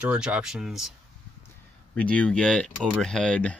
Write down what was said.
Storage options. We do get overhead